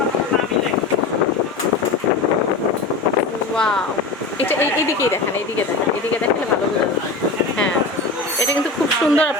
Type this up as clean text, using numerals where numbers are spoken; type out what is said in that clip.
Wow, এটা এইদিকেই দেখেন, এইদিকে দেখেন, এদিকে দেখালে ভালো বোঝা যাবে। হ্যাঁ, এটা কিন্তু খুব সুন্দর।